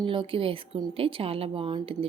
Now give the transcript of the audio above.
లోకి వేసుకుంటే చాలా బాగుంటుంది.